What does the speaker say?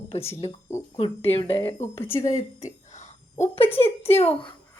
ഉപ്പച്ചിന്റെ കുട്ടിയുടെ ഉപ്പച്ചി ഇതാ എത്തി. ഉപ്പച്ചി എത്തിയോ?